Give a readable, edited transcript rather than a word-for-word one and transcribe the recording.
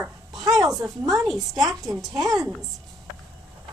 Piles of money stacked in tens.